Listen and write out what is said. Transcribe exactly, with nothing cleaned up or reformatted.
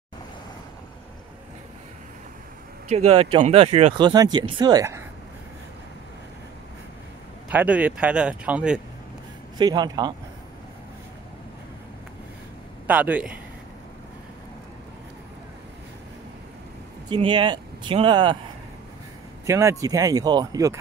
这个整的是核酸检测呀，排队排的长队非常长，大队。今天停了停了几天以后又开。